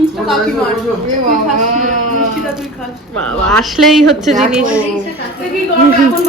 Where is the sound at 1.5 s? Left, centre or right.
Right.